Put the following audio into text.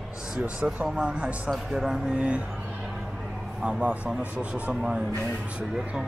33 تومن 800 گرمی. انواع اقسام سس مایونز 21 تومن.